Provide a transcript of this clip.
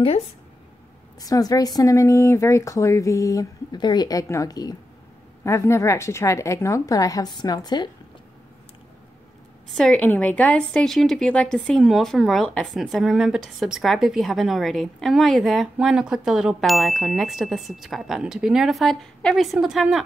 It smells very cinnamony, very clovey, very eggnoggy. I've never actually tried eggnog, but I have smelt it. So anyway, guys, stay tuned if you'd like to see more from Royal Essence, and remember to subscribe if you haven't already. And while you're there, why not click the little bell icon next to the subscribe button to be notified every single time that